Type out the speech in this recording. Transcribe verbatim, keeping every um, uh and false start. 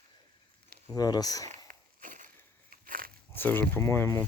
Зараз це вже, по-моєму,